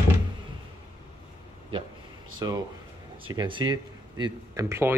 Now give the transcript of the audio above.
Yeah, so as you can see, it employs